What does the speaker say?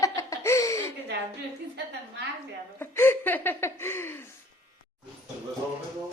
કે ઝાડુ તને મારશે આ તો.